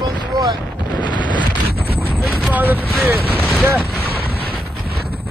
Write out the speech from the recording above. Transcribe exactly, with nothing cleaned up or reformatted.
On the right. Levi at the pier. Yeah.